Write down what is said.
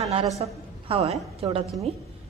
अनारसा हवा आहे तेवढा तुम्ही.